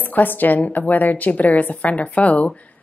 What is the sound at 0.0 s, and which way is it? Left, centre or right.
Speech, left.